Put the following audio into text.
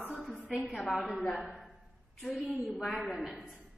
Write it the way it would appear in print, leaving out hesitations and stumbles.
Also to think about the drilling environment.